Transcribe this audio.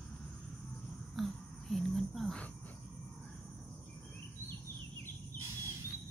อ้าวเห็นกันเปล่า